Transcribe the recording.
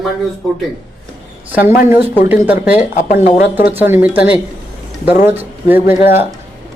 सन्मान न्यूज 14. सन्मान न्यूज 14तर्फे आपण नवरात्रोत्सव निमित्ताने दररोज वेगवेगळ्या.